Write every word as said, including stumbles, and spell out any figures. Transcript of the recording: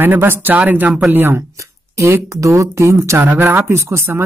मैंने बस चार एग्जाम्पल लिया हूँ, एक दो तीन चार। अगर आप इसको समझ।